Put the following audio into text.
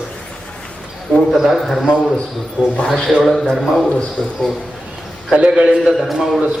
ಊಟದಾಗ ಧರ್ಮ ಉಳಿಸ್ಬೇಕು, ಭಾಷೆಯೊಳಗೆ ಧರ್ಮ ಉಳಿಸ್ಬೇಕು, ಕಲೆಗಳಿಂದ ಧರ್ಮ ಉಳಿಸ್ಬೇಕು.